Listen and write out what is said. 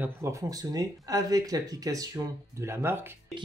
Va pouvoir fonctionner avec l'application de la marque.